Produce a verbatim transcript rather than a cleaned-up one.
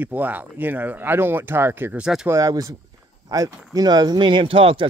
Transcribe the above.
People out. You know, I don't want tire kickers. That's why I was, I, you know, me and him talked. I